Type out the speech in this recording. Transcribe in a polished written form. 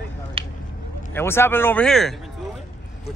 And what's happening over here?